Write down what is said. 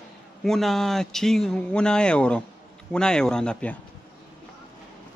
Una 5, 1 euro. 1 euro am dat pe ea.